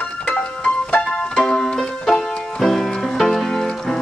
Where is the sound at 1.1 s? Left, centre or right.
Centre.